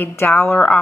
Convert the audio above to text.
$1 off.